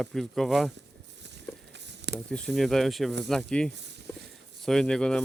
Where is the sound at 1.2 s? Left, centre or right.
Right.